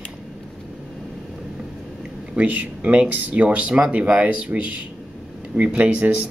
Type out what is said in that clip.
Which makes your smart device, which replaces